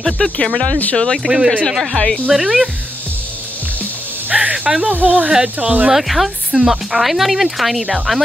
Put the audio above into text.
Put the camera down and show the comparison of our height. Literally. I'm a whole head taller. Look how small. I'm not even tiny though. I'm